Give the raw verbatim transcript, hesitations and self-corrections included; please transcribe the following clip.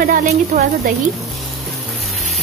डालेंगे थोड़ा सा दही।